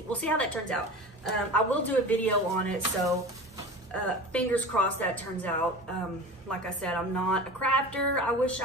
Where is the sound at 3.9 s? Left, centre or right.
Centre.